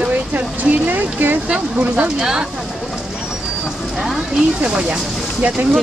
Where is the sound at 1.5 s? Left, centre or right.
Right.